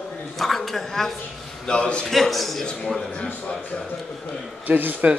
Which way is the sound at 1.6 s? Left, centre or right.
Left.